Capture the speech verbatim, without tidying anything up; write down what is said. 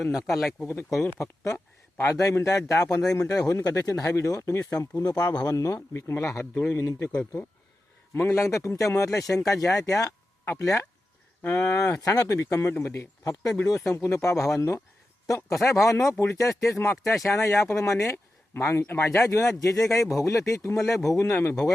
नका लाईक करू. फक्त पाच दहा मिनटात, दहा पंधरा मिनटात होऊन कदाचित हा व्हिडिओ तुम्ही संपूर्ण पहा भावांनो. मी तुम्हाला हात जोडून विनंती करतो. मग लागतं तुमच्या मनातल्या शंका ज्या आहे त्या आपल्या अं, सांगा तुम्ही कमेंटमध्ये. फक्त व्हिडिओ संपूर्ण पहा भावांनो. तर कसं आहे भावांनो, पुढच्या तेच मागच्या शाना याप्रमाणे माग माझ्या जीवनात जे जे काही भोगलं ते तुम्हाला भोगून भोगायला.